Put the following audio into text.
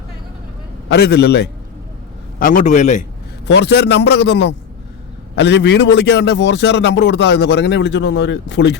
അറിയത്തില്ലല്ലേ? അങ്ങോട്ട് പോയല്ലേ? ഫോറസ്റ്റുകാർ നമ്പറൊക്കെ തന്നോ? അല്ലെങ്കിൽ വീട് പൊളിക്കാൻ കണ്ടേ ഫോറസ്റ്റുകാരുടെ നമ്പർ കൊടുത്താൽ മതി. കുരങ്ങനെ വിളിച്ചോണ്ട് വന്നവർ പൊളിക്കും.